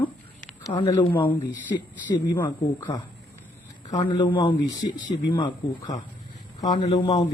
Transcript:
ခါနှလုံးပေါင်းဒီရှစ်ရှစ်ပြီးမှကိုခါခါနှလုံးပေါင်းဒီရှစ်ရှစ်ပြီးမှကိုခါခါနှလုံးပေါင်း။